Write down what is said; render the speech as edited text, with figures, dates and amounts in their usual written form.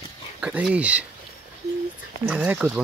Look at these. Yeah, they're good ones.